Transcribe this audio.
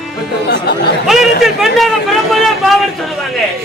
உலகத்தில் பெண்ணாக பிறப்பதே பாவம் சொல்லுவாங்க.